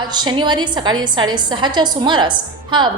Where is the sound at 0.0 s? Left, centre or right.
Centre.